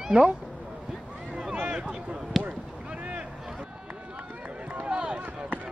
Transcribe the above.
No?